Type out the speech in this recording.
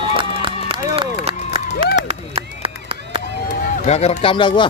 Ayo. Gak kerekam dah gua.